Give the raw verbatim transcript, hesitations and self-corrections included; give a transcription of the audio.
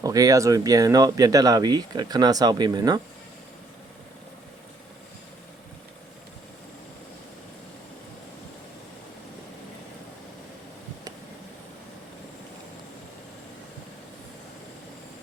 Okay အဲ့ဆိုရင်ပြန်တော့ပြန်တက်လာပြီခဏစောင့်ပေးမယ်နော်။